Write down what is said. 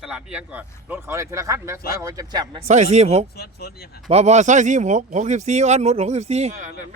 ตลาดที่ยังก่อนรถเขาเลยทีละคันไหมซอยเขาจะแคบไหม ซอย46 สวนยัง บ่ซอย46 64อ่อนนุช64 เออนั่น